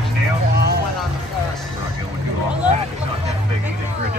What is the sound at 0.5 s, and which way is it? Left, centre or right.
Music, right.